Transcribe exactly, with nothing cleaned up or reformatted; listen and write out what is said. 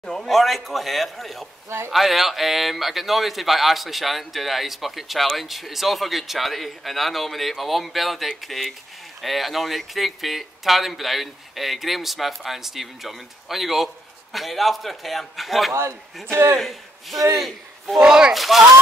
Alright, go ahead, hurry up. Right. Hi there, um, I got nominated by Ashley Shannon to do the Ice Bucket Challenge. It's all for good charity, and I nominate my mum, Bernadette Craig, uh, I nominate Craig Pate, Taryn Brown, uh, Graham Smith and Stephen Drummond. On you go. Right, after ten. One, One, two, three, four, five.